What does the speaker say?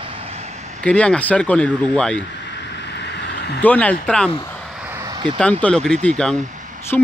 Querían hacer con el Uruguay. Donald Trump, que tanto lo critican, su